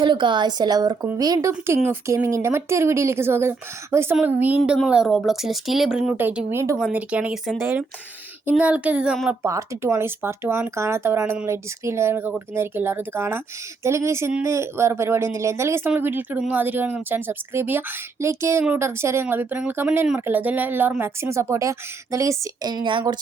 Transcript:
Hello guys, എല്ലാവർക്കും വീണ്ടും king of ഗെയിമിങ്ങിന്റെ മറ്റൊരു വീഡിയോയിലേക്ക് സ്വാഗതം. അപ്പോൾ നമ്മൾ വീണ്ടും നമ്മളെ റോബ്ലോക്സിൽ സ്റ്റീൽ ബ്രെയിൻറോട്ടായിട്ട് വീണ്ടും വന്നിരിക്കുകയാണ് ഗൈസ്. എന്തായാലും ഇന്നാൾക്ക് ഇത് നമ്മളെ പാർട്ട് 2 ആണ് ഗൈസ്. പാർട്ട് 1 കാണാത്തവരാണ് നമ്മൾ ഡിസ്ക്രീനിൽ കാര്യങ്ങളൊക്കെ കൊടുക്കുന്നതായിരിക്കും, എല്ലാവരും ഇത് കാണാം. എന്തായാലും ഗൈസ്, ഇന്ന് വേറെ പരിപാടിയൊന്നുമില്ല. എന്തായാലും ഗൈസ്, നമ്മൾ വീട്ടിലേക്ക് ഇടുന്നു. അതിൽ നമ്മൾ ചാനൽ സബ്സ്ക്രൈബ് ചെയ്യുക, ലൈക്ക് ചെയ്യുക, നിങ്ങളോട് ഷെയർ ചെയ്യുക, നിങ്ങളുടെ അഭിപ്രായങ്ങൾ കമൻറ്റ് ചെയ്യാൻ മറക്കല്ല. അതെല്ലാം എല്ലാവരും മാക്സിമം സപ്പോർട്ട് ചെയ്യുക. എന്തായാലും ഗൈസ്, ഞാൻ കുറച്ച്